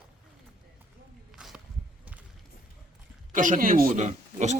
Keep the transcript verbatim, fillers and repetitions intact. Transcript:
Это ж от него, да.